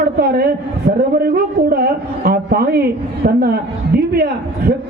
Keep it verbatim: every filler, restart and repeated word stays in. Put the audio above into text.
ಮಾಡ್ತಾರೆ. ಸರ್ವರಿಗೂ ಕೂಡ ಆ ತಾಯಿ ತನ್ನ ದಿವ್ಯ ಶಕ್ತಿ.